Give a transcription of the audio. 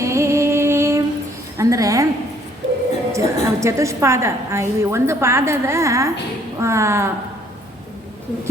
ಅಂದರೆ ಚತುಷ್ಪಾದ, ಈ ಒಂದು ಪಾದದ.